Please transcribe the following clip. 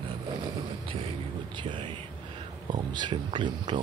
Om Srim Klim.